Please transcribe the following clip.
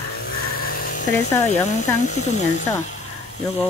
그래서 영상 찍으면서 요거.